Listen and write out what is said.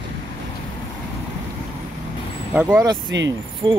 Agora sim, fui.